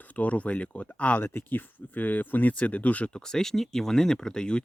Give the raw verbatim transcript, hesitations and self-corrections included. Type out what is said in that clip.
Фтору вилікувати. Але такі ф- ф- фунгіциди дуже токсичні і вони не продаються.